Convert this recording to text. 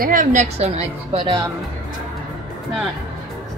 They have Nexo Knights, but, not.